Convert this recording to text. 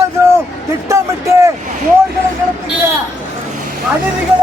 திட்டமிட்டு போர்களை நடத்துகிற அநீதிகளை.